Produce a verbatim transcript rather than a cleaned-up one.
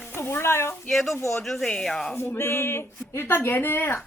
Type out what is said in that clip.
저 몰라요. 얘도 부어주세요. 네. 일단 얘는.